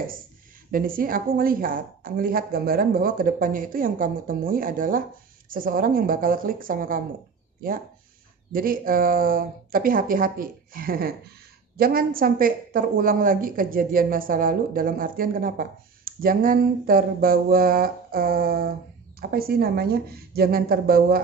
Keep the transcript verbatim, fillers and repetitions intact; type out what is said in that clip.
Dan di sini aku melihat, melihat gambaran bahwa kedepannya itu yang kamu temui adalah seseorang yang bakal klik sama kamu, ya. Jadi, eh, tapi hati-hati. Jangan sampai terulang lagi kejadian masa lalu, dalam artian kenapa? Jangan terbawa, eh, apa sih namanya? Jangan terbawa.